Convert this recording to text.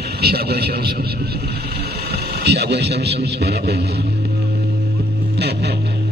Shagon Shamsu, Shagon Shamsu.